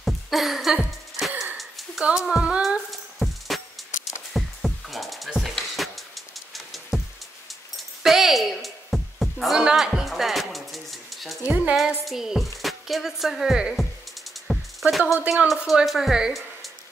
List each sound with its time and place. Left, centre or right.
0.0 s music: centre
1.6 s a sound: centre
2.0 s speech: centre
2.9 s music: centre
11.4 s speech: centre
12.0 s music: centre
12.6 s speech: centre
14.5 s music: centre
15.4 s a woman's voice: centre